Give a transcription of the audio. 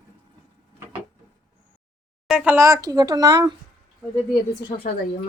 খালা, কি ঘটনা? ওইটা দিয়ে দিচ্ছি সব সাজাইয়ে।